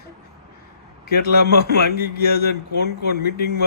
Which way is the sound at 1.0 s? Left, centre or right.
Left.